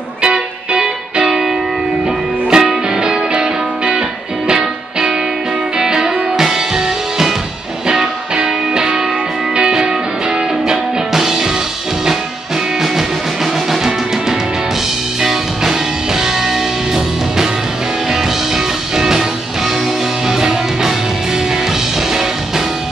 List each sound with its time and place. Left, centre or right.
0.2 s music: right
2.5 s music: centre
11.1 s music: centre
15.2 s music: centre
18.9 s music: centre
20.2 s music: centre